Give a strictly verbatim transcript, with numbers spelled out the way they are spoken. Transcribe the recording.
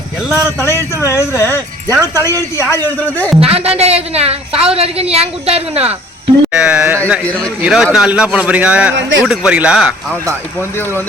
எல்லாரும் தலையெழுத்து நான் எழுதுறேன், என் தலையெழுத்து யார் எழுதுறது? நான் தாண்டா எழுதுனேன். சாவுற வரைக்கும் நீ ஏன் கூட்டா இருக்கணும். இருபத்தி நாலு என்ன பண்ண போறீங்க? வீட்டுக்கு போறீங்களா? அவன் தான் இப்போ வந்து இவர் வந்து.